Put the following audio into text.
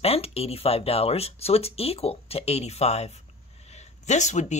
Spent $85, so it's equal to 85. This would be